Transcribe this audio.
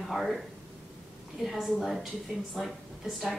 Heart. It has led to things like this diagnosis.